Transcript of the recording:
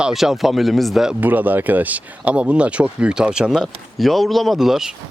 Tavşan familimiz de burada arkadaş. Ama bunlar çok büyük tavşanlar. Yavrulamadılar.